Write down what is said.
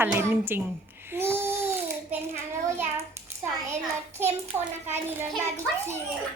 Challenge จริง นี่เป็นฮาโลยาว2เม็ดรสเข้มข้นนะคะนี่รสบาร์บีคิว